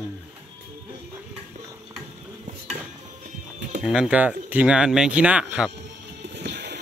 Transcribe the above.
ทางนั้นก็ทีมงานแมงคีนะครับ